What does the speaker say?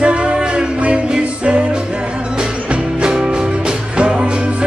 Time when you settle down comes.